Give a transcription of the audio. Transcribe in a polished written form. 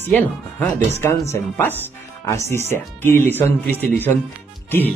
Cielo. Ajá, descansa en paz. Así sea. Kiri Lizón, Cristi Lizón, Kiri.